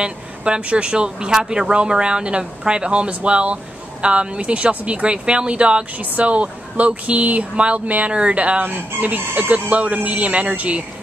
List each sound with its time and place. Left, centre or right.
0.0 s speech: right